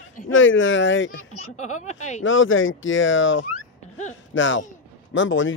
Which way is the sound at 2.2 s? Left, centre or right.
Left.